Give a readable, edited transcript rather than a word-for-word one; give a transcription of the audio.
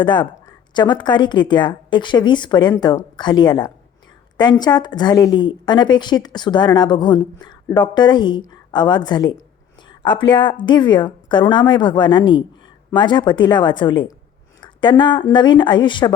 रक्तदाब चमत्कारिकरित्या 120पर्यंत खाली आला. त्यांच्यात झालेली अनपेक्षित सुधारणा बघून डॉक्टरही अवाक झाले. आपल्या दिव्य करुणामय भगवानांनी माझ्या पतीला वाचवले. त्यांना नवीन आयुष्य.